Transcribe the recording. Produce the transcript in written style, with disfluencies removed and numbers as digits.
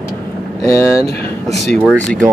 And let's see, where's he going?